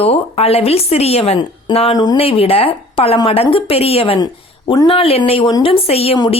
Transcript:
அளவில் சிறியவன், நான் உன்னை விட பல மடங்கு பெரியவன். உன்னால் என்னை ஒன்றும் செய்ய முடியாது.